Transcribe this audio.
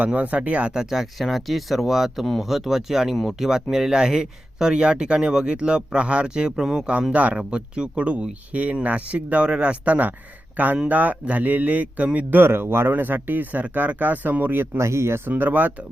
बांधवांसाठी आताच्या क्षणाची सर्वात महत्त्वाची आणि मोठी बातमी आलेली आहे. तर या ठिकाणी बघितलं, प्रहारचे प्रमुख आमदार बच्चू कडू हे नाशिक दौऱ्यावर असताना कांदा झालेले कमी दर वाढवण्यासाठी सरकार का समोर येत नाही या संदर्भात.